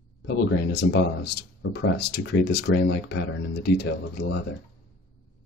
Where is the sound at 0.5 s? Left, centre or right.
Left.